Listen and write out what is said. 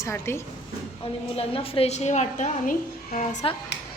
साठी आणि मुलांना फ्रेशही वाटतं आणि असा.